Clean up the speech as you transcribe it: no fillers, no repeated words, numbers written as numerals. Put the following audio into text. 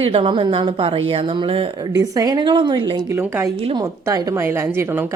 ഇടണം എന്നാണ് പറയുക. നമ്മൾ ഡിസൈനുകളൊന്നും ഇല്ലെങ്കിലും കയ്യിൽ മൊത്തമായിട്ട് മൈലാഞ്ചി ഇടണം.